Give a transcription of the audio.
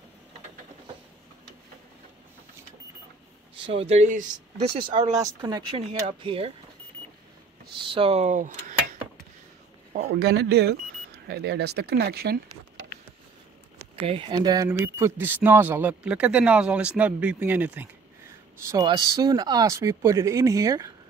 So this is our last connection here up here. So what we're gonna do right there, that's the connection. Okay, and then we put this nozzle. Look at the nozzle, it's not beeping anything. So as soon as we put it in here,